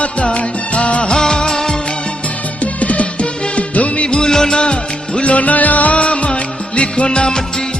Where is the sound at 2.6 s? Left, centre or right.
Left.